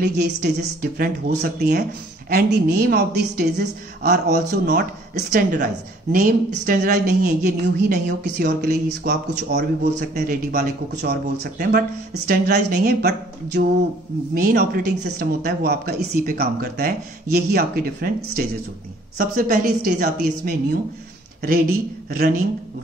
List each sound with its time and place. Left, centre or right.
0.0 s speech: right
6.1 s speech: right
14.3 s speech: right